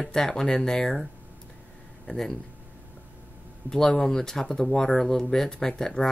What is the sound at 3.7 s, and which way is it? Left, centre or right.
Speech, centre.